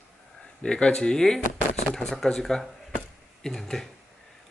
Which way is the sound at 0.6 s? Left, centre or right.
Centre.